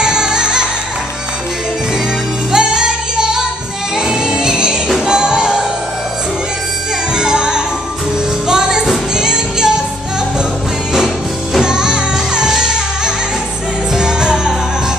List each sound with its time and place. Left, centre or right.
0.0 s music: centre
2.5 s music: centre
7.2 s music: centre
11.6 s music: centre